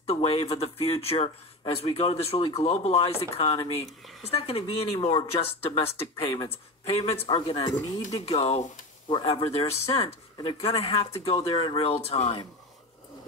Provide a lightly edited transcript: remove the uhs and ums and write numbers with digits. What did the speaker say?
The wave of the future as we go to this really globalized economy. It's not going to be any more just domestic payments. Payments are going to need to go wherever they're sent, and they're going to have to go there in real time.